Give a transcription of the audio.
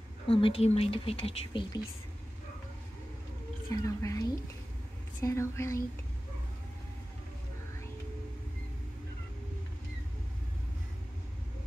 Mama, do you mind if I touch your babies? Is that alright? Is that alright? Hi.